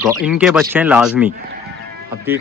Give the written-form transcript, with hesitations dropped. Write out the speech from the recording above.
इनके बच्चे हैं लाजमी। अब देख।